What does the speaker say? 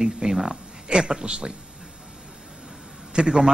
Female, effortlessly. Typical.